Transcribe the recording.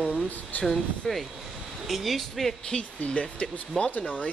2 and 3. It used to be a Keithley lift. It was modernised.